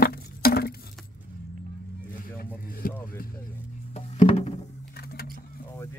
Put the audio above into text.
یه بیام روستا بهتره. آمدی.